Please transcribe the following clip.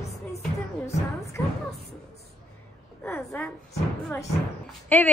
İstemiyorsanız katmazsınız. O yüzden şimdi başlayalım. Evet.